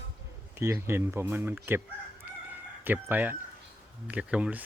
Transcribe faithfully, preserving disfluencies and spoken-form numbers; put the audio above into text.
ที่เห็นผมมันมันเก็บ เก็บไว้อะ เก็บความรู้สึก